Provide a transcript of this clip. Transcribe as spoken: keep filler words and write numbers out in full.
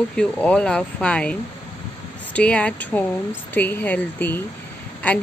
Hope you all are fine. Stay at home, stay healthy and